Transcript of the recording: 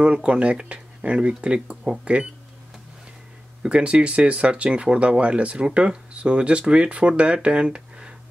Connect, and we click OK. You can see it says searching for the wireless router, so just wait for that, and